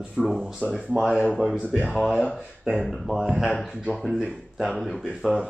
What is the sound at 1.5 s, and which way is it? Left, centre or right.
Speech, right.